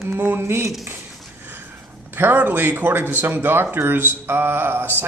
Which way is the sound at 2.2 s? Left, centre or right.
Right.